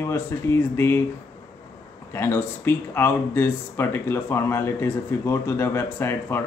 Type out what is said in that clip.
Universities, they kind of speak out this particular formalities. If you go to the website for